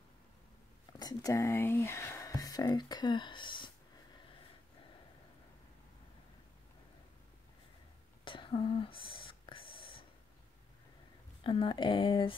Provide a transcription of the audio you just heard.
Today, focus, tasks, and that is.